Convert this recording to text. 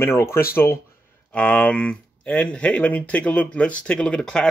Mineral crystal. And hey, let me take a look. Let's take a look at the class.